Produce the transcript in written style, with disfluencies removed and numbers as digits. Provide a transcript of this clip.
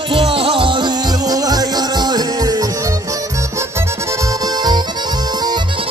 Plavi lule garavi.